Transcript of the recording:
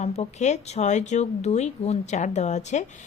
কমপক্ষে 6 + 2 × 4 দেওয়া আছে।